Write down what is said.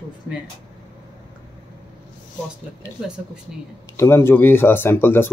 उसमें कॉस्ट लगता है, तो ऐसा कुछ नहीं है। तो मैम, जो भी सैंपल 10